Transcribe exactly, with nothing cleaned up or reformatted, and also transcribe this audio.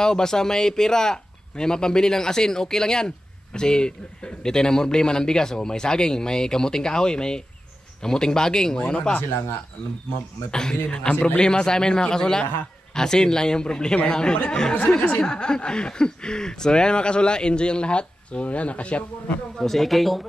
Basta may pira, may mapambili ng asin, okay lang yan. Kasi di tayo na problema ng bigas. O, may saging, may kamuting kahoy, may kamuting baging, o ano pa. Sila nga, may pambili ng asin. Ang problema sa amin mga kasula, asin lang yung problema namin. So yan mga kasula, enjoy ang lahat. So yan, nakashot. So si Iking.